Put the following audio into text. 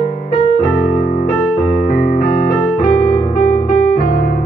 (no speech)